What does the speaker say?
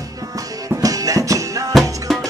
That tonight's gonna.